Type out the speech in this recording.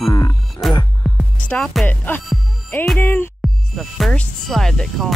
Stop it. Aiden! It's the first slide that Colin